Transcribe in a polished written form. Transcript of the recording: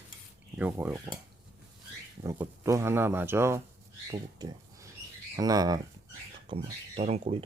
요것도 하나 마저 뽑을게요. 하나, 잠깐만, 다른 꼬리.